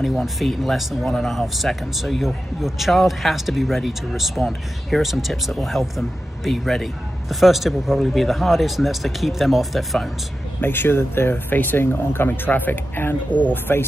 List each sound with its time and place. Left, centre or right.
0.0 s speech: centre
10.6 s speech: left